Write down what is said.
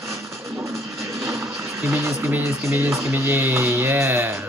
Skibidi, skibidi, skibidi, skibidi, yeah.